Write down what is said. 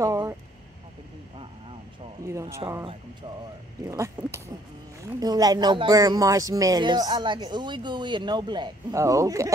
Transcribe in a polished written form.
Charred? I can do. I don't char. You don't char? I don't like them charred. You don't like? You don't like no burnt marshmallows. Yeah, I like it ooey gooey and no black. Oh, okay.